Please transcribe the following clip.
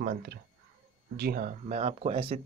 मंत्र। जी हाँ, मैं आपको ऐसे।